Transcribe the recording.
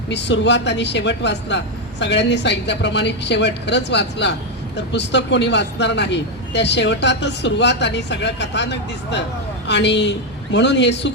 मी सुरुवात आणि शेवट वाचला. सगळ्यांनी सांगितल्याप्रमाणे शेवट खरंच वाचला तर पुस्तक कोणी वाचणार नाही. त्या शेवटातच सुरुवात आणि सगळं कथानक दिसतं आणि म्हणून हे सुख.